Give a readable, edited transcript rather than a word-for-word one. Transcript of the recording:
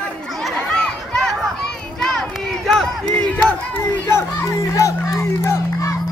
이적! 이적! 이적! 이적! 이적!